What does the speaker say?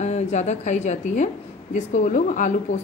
ज़्यादा खाई जाती है, जिसको वो लोग आलू पोस्त।